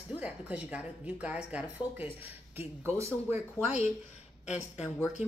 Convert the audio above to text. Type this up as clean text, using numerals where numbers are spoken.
Do that because you guys gotta focus. Go somewhere quiet and work in.